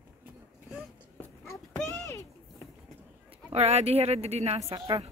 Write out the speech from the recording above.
A bird. Or adi hira didi nasaka.